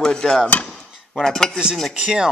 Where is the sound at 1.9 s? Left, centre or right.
Centre.